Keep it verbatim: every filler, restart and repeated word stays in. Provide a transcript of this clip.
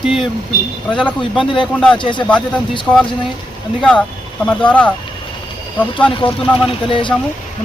ప్రజలకు ఇబ్బంది లేకుండా చేసే బాధ్యతను తీసుకోవాల్సిందిగా తమ ద్వారా ప్రభుత్వాన్ని కోరుతున్నామని తెలియజేశాము.